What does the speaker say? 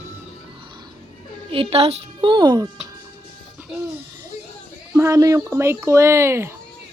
Itaas mo. Maano yung kamay ko eh.